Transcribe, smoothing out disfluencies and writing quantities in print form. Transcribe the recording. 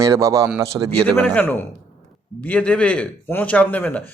মেয়ের বাবা আপনার সাথে বিয়ে দেবে না কেন? বিয়ে দেবে, কোনো চাপ নেবে না।